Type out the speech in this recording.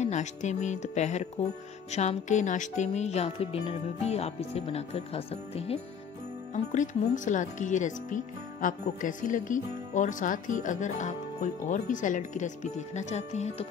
नाश्ते में, दोपहर को, शाम के नाश्ते में या फिर डिनर में भी आप इसे बनाकर खा सकते हैं। अंकुरित मूंग सलाद की ये रेसिपी आपको कैसी लगी और साथ ही अगर आप कोई और भी सैलड की रेसिपी देखना चाहते हैं तो।